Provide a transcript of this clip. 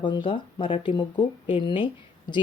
ಲವಂಗ, ಮರಾಠಿ ಮೊಗ್ಗು, ಎಣ್ಣೆ.